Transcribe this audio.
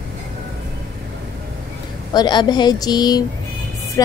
और अब है जी।